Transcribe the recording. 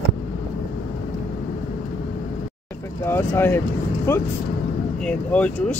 Perfect hours I have fruits and orange juice.